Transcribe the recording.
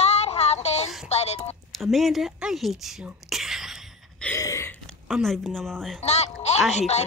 Happened, but it's Amanda, I hate you. I'm not even gonna lie. Not I hate her.